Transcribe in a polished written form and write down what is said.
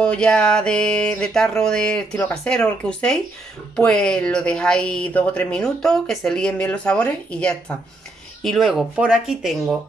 ya de tarro de estilo casero, el que uséis, pues lo dejáis 2 o 3 minutos, que se líen bien los sabores y ya está. Y luego por aquí tengo